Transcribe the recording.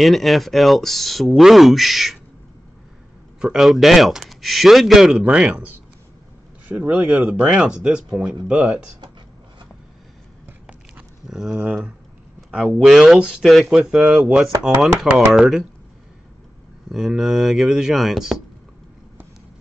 NFL swoosh for Odell. Should go to the Browns. Should really go to the Browns at this point, but I will stick with what's on card and give it to the Giants.